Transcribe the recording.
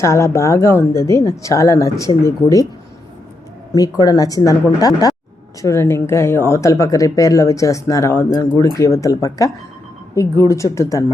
చాలా బాగా ఉంది అది. నాకు చాలా నచ్చింది గుడి. మీకు కూడా నచ్చింది అనుకుంటా. చూడండి, ఇంకా అవతల పక్క రిపేర్లు అవి చేస్తున్నారు గుడికి అవతల పక్క. ఈ గుడి చుట్టూ అనమాట.